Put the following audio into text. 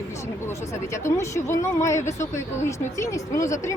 Більше не було що садити, а тому, що воно має високу екологічну цінність, воно затримує.